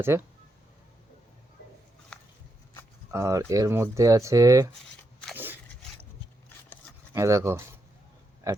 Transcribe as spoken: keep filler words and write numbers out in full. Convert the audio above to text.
আছে। আর এর মধ্যে আছে, এ দেখো।